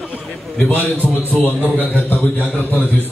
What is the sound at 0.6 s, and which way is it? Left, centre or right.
A man's voice, left.